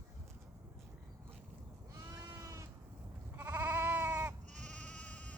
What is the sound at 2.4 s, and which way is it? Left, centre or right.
Sheep, right.